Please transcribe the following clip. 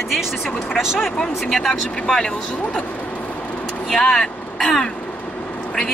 Надеюсь, что все будет хорошо. И помните, у меня также прибаливал желудок. Я